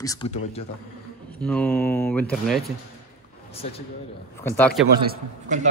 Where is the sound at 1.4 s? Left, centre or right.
Centre.